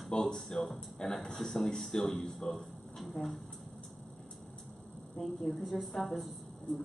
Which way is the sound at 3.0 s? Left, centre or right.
Centre.